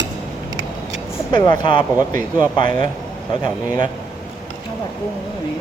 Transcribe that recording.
ก็เป็นราคาปกติทั่วไปนะแถวๆนี้นะ ข้าวผัดกุ้งก็อย่างนี้